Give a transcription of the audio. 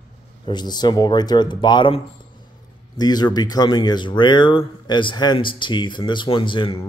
There's the symbol right there at the bottom. These are becoming as rare as hen's teeth, and this one's in